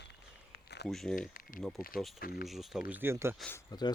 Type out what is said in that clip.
Później no po prostu już zostały zdjęte. Natomiast